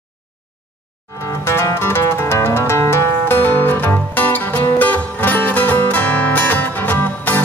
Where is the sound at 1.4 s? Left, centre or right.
Left.